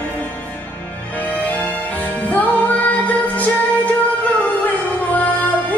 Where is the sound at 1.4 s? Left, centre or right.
Left.